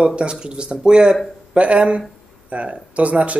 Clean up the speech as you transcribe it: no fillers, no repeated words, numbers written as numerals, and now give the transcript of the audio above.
ten skrót występuje. PM to znaczy